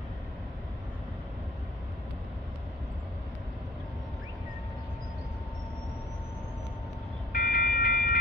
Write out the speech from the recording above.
(no speech)